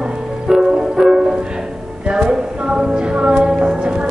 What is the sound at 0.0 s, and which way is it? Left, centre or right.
Music, centre.